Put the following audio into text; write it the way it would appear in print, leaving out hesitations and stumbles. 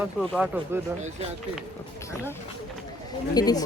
असं होतं, आठवतोय ना. किती?